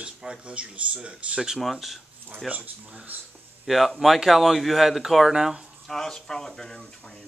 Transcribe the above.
It's probably closer to 6. 6 months? 5 or 6 months. Yeah. Mike, how long have you had the car now? It's probably been in between.